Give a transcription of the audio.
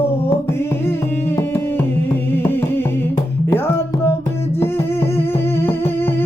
নবী, ইয়া নবীজি।